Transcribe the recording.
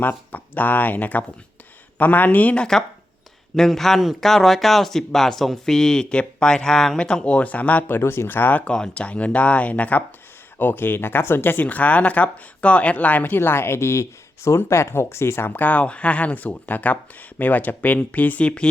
มารถปรับได้นะครับผม ประมาณนี้นะครับ 1,990 บาทส่งฟรี เก็บปลายทางไม่ต้องโอน สามารถเปิดดูสินค้าก่อนจ่ายเงินได้นะครับ โอเคนะครับ สนใจสินค้านะครับ ก็แอดไลน์มาที่ Line ID 0864395510 นะครับ ไม่ว่าจะเป็น PCP.